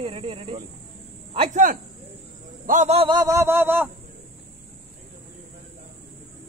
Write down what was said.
Ready ready action. வா வா வா வா வா வா.